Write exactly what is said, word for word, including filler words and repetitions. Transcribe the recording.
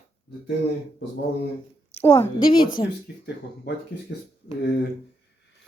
дитини позбавленої О, е, дивіться. батьківських, тихо, батьківських е,